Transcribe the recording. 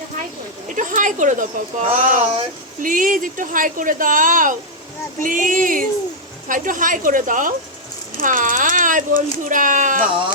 একটু হাই করে দাও পাপা, প্লিজ একটু হাই করে দাও, প্লিজ একটু হাই করে দাও। হাই বন্ধুরা।